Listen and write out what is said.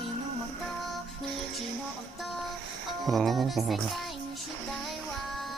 Oh.